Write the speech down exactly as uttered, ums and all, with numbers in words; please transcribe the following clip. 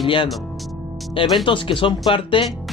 Eventos que son parte.